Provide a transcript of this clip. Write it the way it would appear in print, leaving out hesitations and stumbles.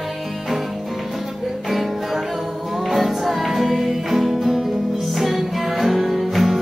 เพื่อปิดประตูหัวใจ เสียงั้น